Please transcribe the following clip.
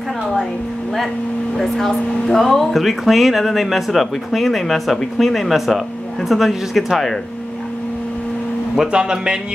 Kind of like let this house go. Because we clean and then they mess it up. We clean, they mess up. We clean, they mess up. Yeah. And sometimes you just get tired. Yeah. What's on the menu?